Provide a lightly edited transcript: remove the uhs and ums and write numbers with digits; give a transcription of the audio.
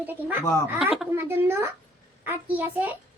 বাবা। আর তোমার জন্য আর কি আছে?